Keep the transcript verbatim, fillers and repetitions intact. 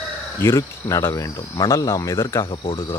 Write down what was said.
இறுக்கி நட வேண்டும். மணல் நாம் எதற்காக போடுகிறோம்?